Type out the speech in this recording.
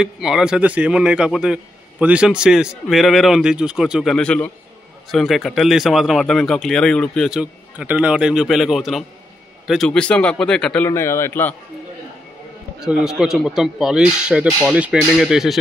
Models అయితే same ఉన్నాయి, కాకపోతే పొజిషన్స్ వేరే వేరే ఉంది చూసుకోవచ్చు గణేషులు. సో ఇంకా కట్టెలు తీస్తే మాత్రం అడ్డం ఇంకా క్లియర్గా చూపించవచ్చు. కట్టెలు ఉన్నాయి కాబట్టి ఏం చూపించలేకపోతున్నాం, అంటే చూపిస్తాం, కాకపోతే కట్టెలు ఉన్నాయి కదా ఎట్లా. సో చూసుకోవచ్చు మొత్తం పాలిష్ అయితే పాలిష్ పెయింటింగ్ అయితే వేసేసి.